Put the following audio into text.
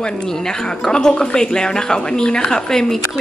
วันนี้นะคะ ก็มาพบกับเฟกแล้วนะคะ วันนี้นะคะเฟยมีคลิป